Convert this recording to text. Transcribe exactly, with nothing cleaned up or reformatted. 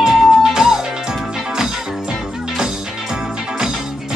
(no speech)